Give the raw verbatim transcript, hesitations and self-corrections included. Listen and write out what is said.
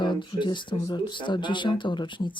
dwudziestą, sto dziesiątą rocznicę.